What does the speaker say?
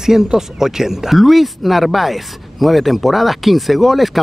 1980. Luis Narváez, 9 temporadas, 15 goles,